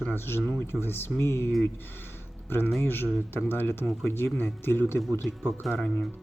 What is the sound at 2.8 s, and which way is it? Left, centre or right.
Speech, left.